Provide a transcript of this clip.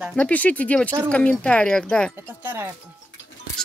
Напишите, девочки, в комментариях, да. Это вторая.